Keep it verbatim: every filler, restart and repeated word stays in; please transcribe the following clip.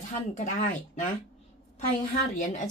ท่านก็ได้นะ ไพ่ห้าเหรียญ